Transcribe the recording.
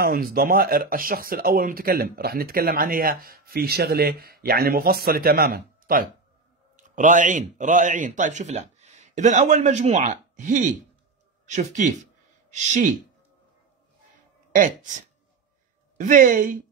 ضمائر الشخص الأول المتكلم، راح نتكلم عنها في شغلة يعني مفصلة تماما. طيب، رائعين رائعين. طيب، شوف الآن، إذا أول مجموعة he، شوف كيف، she، it، they.